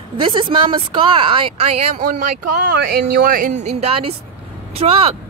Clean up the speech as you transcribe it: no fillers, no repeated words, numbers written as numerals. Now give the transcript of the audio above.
This is Mama's car. I am on my car and you are in Daddy's truck.